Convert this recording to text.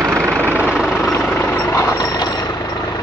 (no speech)